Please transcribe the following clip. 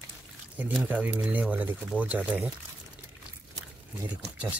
ये दिन का अभी मिलने वाला देखो बहुत ज़्यादा है। ये देखो अच्छा से।